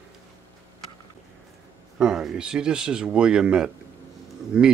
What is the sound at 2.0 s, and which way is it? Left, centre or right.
Speech, centre.